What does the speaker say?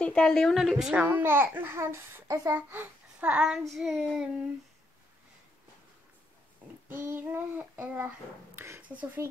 Se, der er levende lys herovre. Manden, han, altså faren til Line, eller til Sofie.